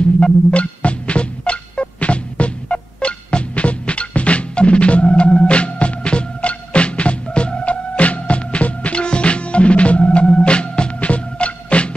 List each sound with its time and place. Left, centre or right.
0.2 s music: left